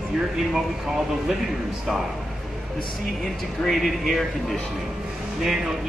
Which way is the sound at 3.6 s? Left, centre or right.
Centre.